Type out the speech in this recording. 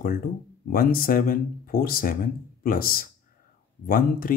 Equal to 1747 plus 13.